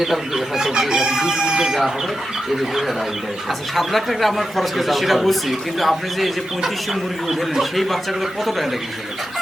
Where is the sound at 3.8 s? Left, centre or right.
Centre.